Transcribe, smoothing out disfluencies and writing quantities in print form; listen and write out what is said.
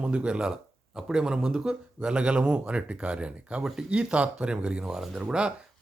ముందుకు వెళ్ళాలి, అప్పుడే మనం ముందుకు వెళ్ళగలము అనేటి కార్యాన్ని. కాబట్టి ఈ తాత్పర్యం కలిగిన వారందరూ కూడా.